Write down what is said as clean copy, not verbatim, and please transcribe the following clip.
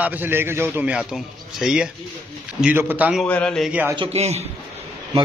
आप इसे लेके जाओ तो मैं आता हूँ, सही है जी। तो पतंग वगैरह लेके आ चुके हैं।